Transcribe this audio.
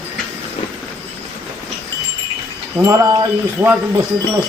तुम्हाला विश्वास बसत नसेल.